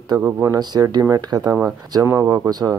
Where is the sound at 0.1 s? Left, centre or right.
Right.